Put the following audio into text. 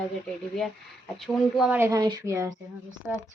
আছে teddy bear. আর ছন্টু আমার এখানে শুয়ে আছে, বুঝতে পারছো?